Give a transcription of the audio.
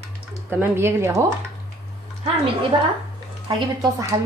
تمام، بيغلي اهو. هعمل إيه بقى؟ هجيب الطاسه حبيبي.